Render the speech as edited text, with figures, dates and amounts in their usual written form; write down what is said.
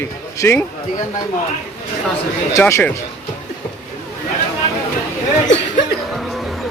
শিং চাষের।